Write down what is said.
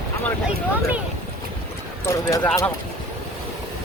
আমার।